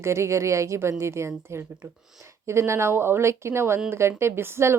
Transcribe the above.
ಗರಿ ಗರಿಯಾಗಿ ಬಂದಿದೆ ಅಂತ ಹೇಳಿಬಿಟ್ಟು. ಇದನ್ನು ನಾವು ಅವಲಕ್ಕಿನ 1 ಗಂಟೆ ಬಿಸಿಲಲ್ಲಿ.